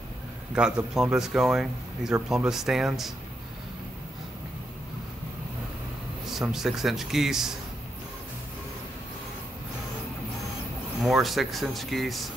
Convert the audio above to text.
Got the plumbus going. These are plumbus stands. Some 6-inch geese. More 6-inch geese.